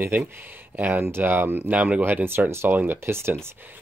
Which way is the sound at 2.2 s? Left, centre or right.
Right.